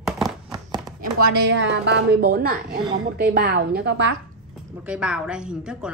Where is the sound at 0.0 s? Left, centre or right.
Centre.